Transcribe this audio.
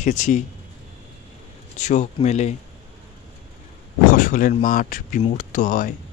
দেখেছি চোখ মেলে ফসলের মাঠ বিমূর্ত হয়।